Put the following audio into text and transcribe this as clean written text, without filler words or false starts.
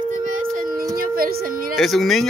Este es el niño, pero se mira. ¿Es un niño?